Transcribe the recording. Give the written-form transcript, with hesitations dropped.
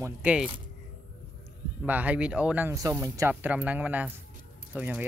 មុនគេ។ បាទហើយវីដេអូហ្នឹងសូមបញ្ចប់ត្រឹមហ្នឹងបាទណាសូមជម្រាប។